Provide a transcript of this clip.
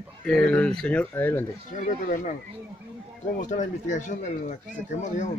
El señor, adelante. Señor Beto Bernal, ¿cómo está la investigación de la que se quemó, digamos?